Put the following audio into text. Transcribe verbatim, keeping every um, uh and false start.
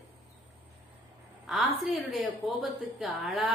ஆசிரியருடைய கோபத்துக்கு ஆளா.